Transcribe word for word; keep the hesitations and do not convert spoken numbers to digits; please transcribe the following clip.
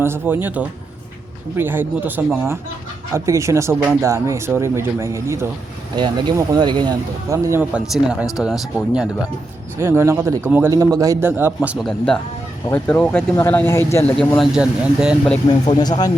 Sa phone nyo to, siyempre hide mo to sa mga application na sobrang dami. Sorry, medyo maingay dito. Ayan, lagyan mo kunwari ganyan to. Para hindi niya mapansin na naka-install na sa phone niya, di ba? So yun, ganoon lang kadali. Kung magaling ka mag-hide ng app, mas maganda. Okay, pero kahit di mo na kailangan i-hide dyan, lagyan mo lang dyan. And then, balik mo yung phone niya sa kanya.